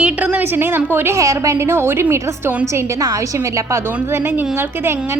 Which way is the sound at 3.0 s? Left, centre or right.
Right.